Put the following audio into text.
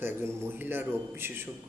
একজন মহিলা রোগ বিশেষজ্ঞ।